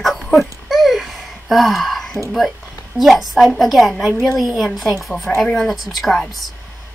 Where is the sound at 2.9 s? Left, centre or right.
Centre.